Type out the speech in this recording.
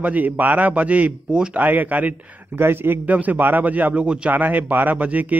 12 बजे पोस्ट आएगा correct guys, एकदम से 12 बजे आप लोगों को जाना है। 12 बजे के।